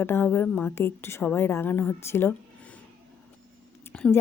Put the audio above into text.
হবে, মাকে একটু সবাই রাগানো হচ্ছিল।